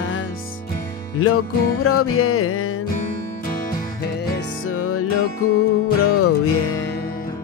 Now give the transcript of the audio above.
Lo cubro bien, eso lo cubro bien.